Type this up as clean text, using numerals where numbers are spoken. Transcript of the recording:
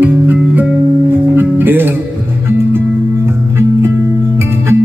Yeah.